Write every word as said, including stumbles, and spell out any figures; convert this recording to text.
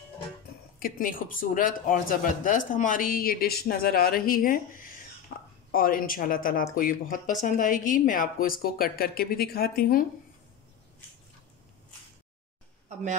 कितनी खूबसूरत और ज़बरदस्त हमारी ये डिश नज़र आ रही है और इंशाअल्लाह ताला आपको ये बहुत पसंद आएगी। मैं आपको इसको कट करके भी दिखाती हूँ। अब मैं।